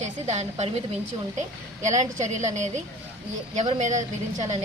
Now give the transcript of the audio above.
చేసి దాని పరిమితి మించి ఉంటే ఎలాంటి చర్యలు అనేది ఎవరి మీద విధించాలనేది.